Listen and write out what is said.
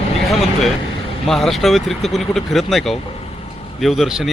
मी काय म्हणतोय, महाराष्ट्राव्यतिरिक्त कोणी कुठे फिरत नाही का हो देवदर्शन?